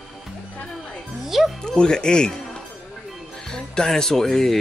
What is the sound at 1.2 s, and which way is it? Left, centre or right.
Music, centre.